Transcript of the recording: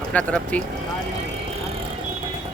આપના તરફથી?